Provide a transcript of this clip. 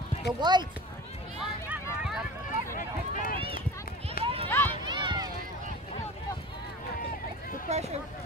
The white. Good pressure.